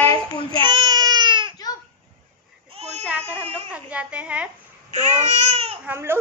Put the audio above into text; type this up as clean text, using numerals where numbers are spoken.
School से आकर हम लोग थक जाते हैं, तो हम लोग।